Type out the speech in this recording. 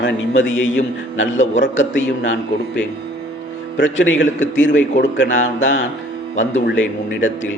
நிம்மதியையும் நல்ல உறக்கத்தையும் நான் கொடுப்பேன். பிரச்சனைகளுக்கு தீர்வை கொடுக்க நான் தான் வந்துள்ளேன் உன்னிடத்தில்.